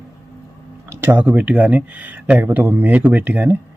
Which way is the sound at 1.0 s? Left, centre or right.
Right.